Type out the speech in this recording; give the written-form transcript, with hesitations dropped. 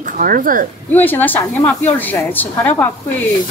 儿子。因为现在夏天嘛比较热，吃它的话可以。